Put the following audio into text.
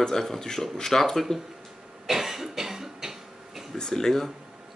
Jetzt einfach die Stoppuhr Start drücken. Ein bisschen länger.